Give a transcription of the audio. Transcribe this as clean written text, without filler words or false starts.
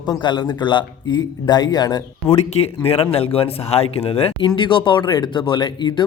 കലർന്നിട്ടുള്ള ഈ ഡൈ ആണ് മുടിക്ക് നിറം നൽകുവാൻ സഹായിക്കുന്നത്. ഇൻഡിഗോ പൗഡർ എടുത്ത പോലെ ഇതും.